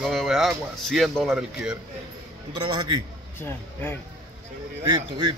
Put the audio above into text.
No bebe agua, $100 él quiere. ¿Tú trabajas aquí? Sí. ¿Y tú?